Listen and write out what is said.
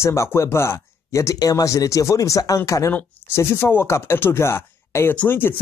Asɛm baako ɛba a yɛde ɛma hyɛ ne tiɛfoɔ nim sɛ ankane no sɛ FIFA World Cup ɛtɔ dwa a, ɛyɛ 23.